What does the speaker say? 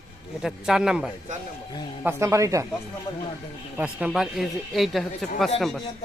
এটা 4 number. 4 number. 5 number এটা? 5 number. 5 number, এই যে এইটা হচ্ছে 5 নাম্বার।